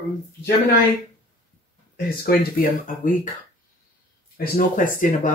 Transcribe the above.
Gemini is going to be a week. There's no question about.